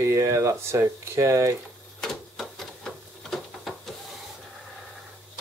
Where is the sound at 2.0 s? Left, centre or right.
Centre.